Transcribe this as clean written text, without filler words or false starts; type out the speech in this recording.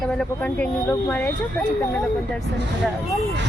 તમે લોકો કન્ટિન્યુ વ્લોગમાં રહેજો, પછી તમે લોકો દર્શન કરાવીશ.